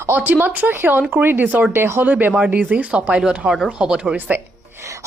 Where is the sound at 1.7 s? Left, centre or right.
Right.